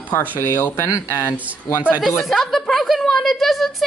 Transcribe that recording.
Partially open, and once I do it... But this is not the broken one! It doesn't say